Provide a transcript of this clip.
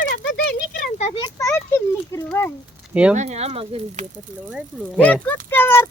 બધા નીકળ્યા તા, એક તો અહીંથી જ નીકળ્યું હોય. એમ. આમાં ગરી ગયો પતલો હોય જ ને. હે. કૂદકા.